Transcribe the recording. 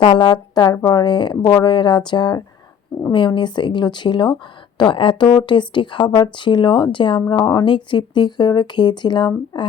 সালাদ, তারপরে বড়ইয়ের আচার, মেয়োনিজ এগুলো ছিল। তো এত টেস্টি খাবার ছিল যে আমরা অনেক তৃপ্তি করে খেয়েছিলাম।